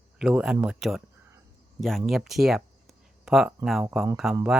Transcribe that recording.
รู้อันหมดจด อย่างเงียบเชียบ เพราะเงาของคำว่า